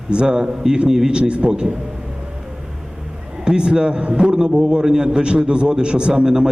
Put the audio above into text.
За їхній вічний спокій. Після бурного обговорення дійшли до згоди, що саме на